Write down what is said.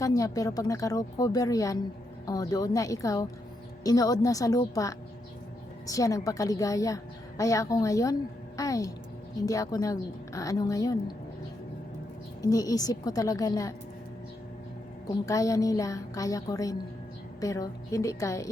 Kanya, pero pag nakarecover yan, oh, doon na ikaw, inuod na sa lupa, siya nagpakaligaya. Kaya ako ngayon, ay, hindi ako ano ngayon. Iniisip ko talaga na kung kaya nila, kaya ko rin. Pero hindi kaya.